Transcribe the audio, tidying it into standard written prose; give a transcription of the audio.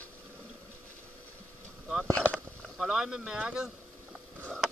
Godt. Hold øje med mærket.